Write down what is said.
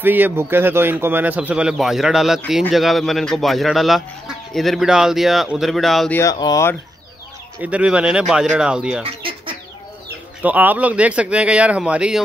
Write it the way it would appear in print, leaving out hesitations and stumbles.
फिर ये भूखे थे तो इनको मैंने सबसे पहले बाजरा डाला, 3 जगह पे मैंने इनको बाजरा डाला, इधर भी डाल दिया, उधर भी डाल दिया और इधर भी मैंने इन्हें बाजरा डाल दिया। तो आप लोग देख सकते हैं कि यार हमारी जो